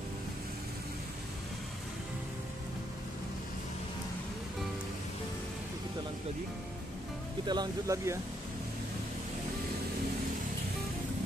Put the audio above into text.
Kita lanjut lagi. Kita lanjut lagi ya.